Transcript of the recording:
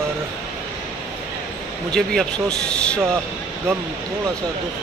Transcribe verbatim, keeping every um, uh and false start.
और मुझे भी अफसोस, गम, थोड़ा सा दुख।